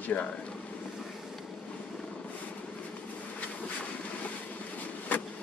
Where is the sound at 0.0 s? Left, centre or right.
Left.